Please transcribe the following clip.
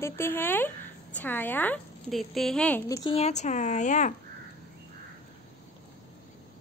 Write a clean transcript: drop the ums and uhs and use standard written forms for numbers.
देते हैं? छाया देते हैं। लिखिए यहाँ छाया।